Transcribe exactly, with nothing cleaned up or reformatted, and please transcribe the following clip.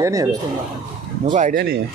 नहीं है, मेरे को आइडिया नहीं है।